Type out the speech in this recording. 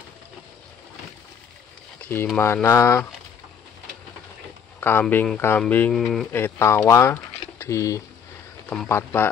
Gimana kambing-kambing etawa di tempat Pak